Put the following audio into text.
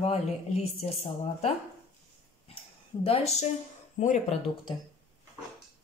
Листья салата. Дальше морепродукты.